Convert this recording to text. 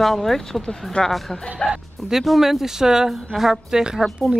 Zadel heeft, zal het even vragen. Op dit moment is ze tegen haar pony.